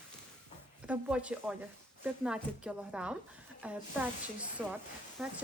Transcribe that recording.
Робочий одяг 15 кг, перший сорт. Перший.